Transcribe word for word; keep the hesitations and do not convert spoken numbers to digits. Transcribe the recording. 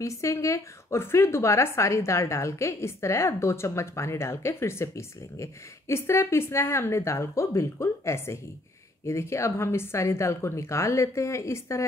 पीसेंगे और फिर दोबारा सारी दाल डाल के इस तरह दो चम्मच पानी डाल के फिर से पीस लेंगे। इस तरह पीसना है हमने दाल को, बिल्कुल ऐसे ही। ये देखिए, अब हम इस सारी दाल को निकाल लेते हैं इस तरह।